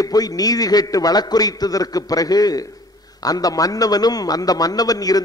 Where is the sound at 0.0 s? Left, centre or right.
Left.